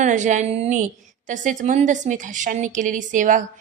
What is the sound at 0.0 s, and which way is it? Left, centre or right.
A woman's voice, right.